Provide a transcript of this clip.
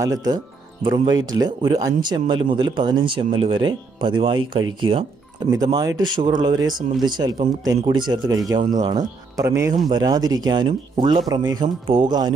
കാലത്ത് വെറും വയറ്റിൽ ഒരു 5 ml മുതൽ 15 ml വരെ പതിവായി കഴിക്കുക. മിതമായിട്ട് ഷുഗർ ഉള്ളവരെ സംബന്ധിച്ച് അല്പം തേൻകൂടി ചേർത്ത് കഴിക്കാവുന്നതാണ്. പ്രമേഹം വരാതിരിക്കാനും ഉള്ള പ്രമേഹം പോകാനും.